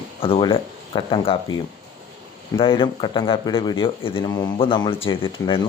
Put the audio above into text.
അതുപോലെ കട്ടൻ കാപ്പിയും. എന്തായാലും കട്ടൻ കാപ്പിയുടെ വീഡിയോ ഇതിനു മുമ്പ് നമ്മൾ ചെയ്തിട്ടുണ്ടായിരുന്നു.